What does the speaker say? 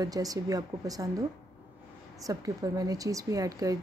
जैसे भी आपको पसंद हो। सबके ऊपर मैंने चीज़ भी ऐड कर।